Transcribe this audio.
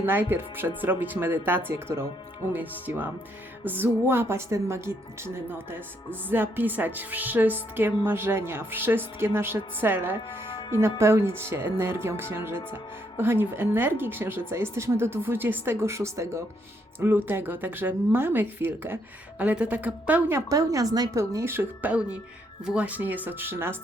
Najpierw zrobić medytację, którą umieściłam, złapać ten magiczny notes, zapisać wszystkie marzenia, wszystkie nasze cele i napełnić się energią Księżyca. Kochani, w energii Księżyca jesteśmy do 26 lutego, także mamy chwilkę, ale to taka pełnia, pełnia z najpełniejszych pełni właśnie jest o 13.